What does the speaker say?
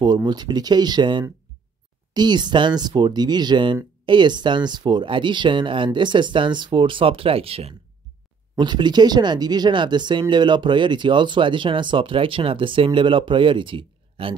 For multiplication, D stands for division, A stands for addition, and S stands for subtraction. Multiplication and division have the same level of priority. Also, addition and subtraction have the same level of priority. And